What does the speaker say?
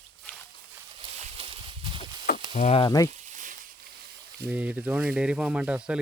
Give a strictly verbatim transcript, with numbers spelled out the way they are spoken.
My మీ ఇటు చూడండి, dairy farm అంటే అస్సలు.